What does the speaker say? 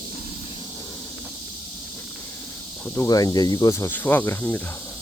포도가 이제 익어서 수확을 합니다.